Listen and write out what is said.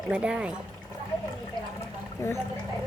มาได้ นะ